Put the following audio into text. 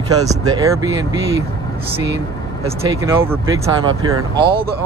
Because the Airbnb scene has taken over big time up here, and all the